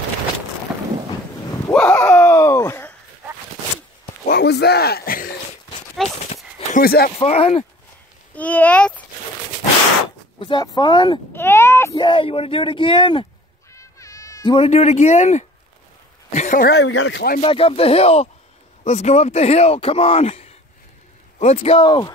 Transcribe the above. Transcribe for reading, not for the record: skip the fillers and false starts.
Whoa! What was that? Was that fun? Yes. Was that fun? Yes. Yeah, you want to do it again? You want to do it again? All right, we got to climb back up the hill. Let's go up the hill. Come on. Let's go.